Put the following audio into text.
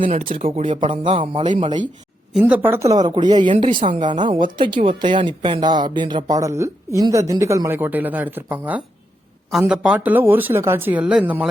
நடிச்சிருக்கக்கூடிய படம் தான் மலைமலை. இந்த படத்தில் வரக்கூடிய என்ட்ரி சாங்கான ஒத்தைக்கு ஒத்தையா நிப்பேண்டா அப்படின்ற பாடல் இந்த திண்டுக்கல் மலைக்கோட்டையில தான் எடுத்திருப்பாங்க. அந்த பாட்டில் ஒரு சில காட்சிகளில் இந்த மலை